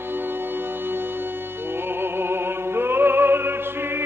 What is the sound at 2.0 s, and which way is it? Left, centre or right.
Music, right.